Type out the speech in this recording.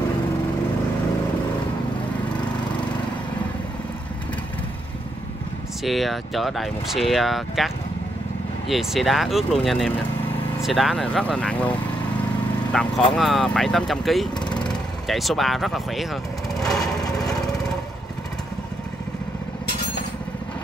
Xe chở đầy một xe cát gì xe đá ướt luôn nha anh em nha. Xe đá này rất là nặng luôn, tầm khoảng 700-800 kg, chạy số 3 rất là khỏe hơn.